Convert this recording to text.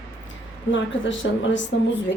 Bunu arkadaşlarım arasına muz ve